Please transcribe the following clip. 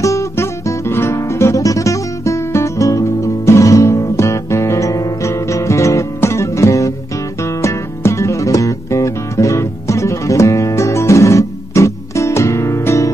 (no speech)